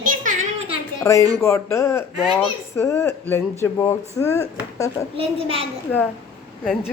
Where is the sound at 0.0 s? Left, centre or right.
Right.